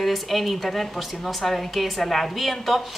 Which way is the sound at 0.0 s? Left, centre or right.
Centre.